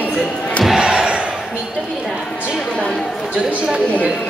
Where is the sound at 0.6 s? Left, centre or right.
Centre.